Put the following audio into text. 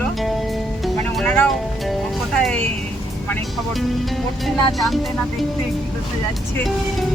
মানে ওনারাও কোথায় মানে খবর পড়তে না, জানতে না, দেখতে কি করতে যাচ্ছে।